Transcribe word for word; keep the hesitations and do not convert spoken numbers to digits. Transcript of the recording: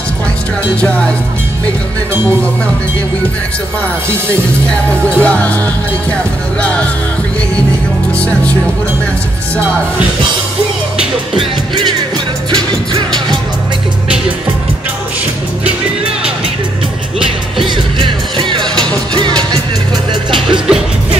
Quite strategized. Make a minimal amount and then we maximize. These niggas capping with lies. How they capitalize? Creating their own perception with a massive facade. Need a bad bitch with a tummy time. All I make a million from a dollar. Need a do lamb, sit down, fuck a hummer. And then for the top, let's go.